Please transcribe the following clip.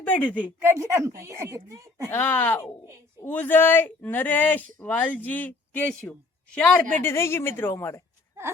પેઢીથી. હા, ઉજય, નરેશ, વાલજી, કેશુ, ચાર પેઢી થઈ ગઈ મિત્રો અમારે.